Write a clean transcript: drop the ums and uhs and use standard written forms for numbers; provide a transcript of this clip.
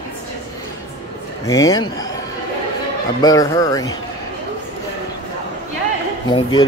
And I better hurry. Won't get